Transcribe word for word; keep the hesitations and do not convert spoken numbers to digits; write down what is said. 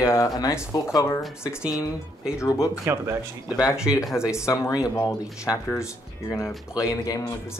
Uh, a nice full color sixteen page rulebook. Count the back sheet. The back sheet has a summary of all the chapters you're gonna play in the game, like we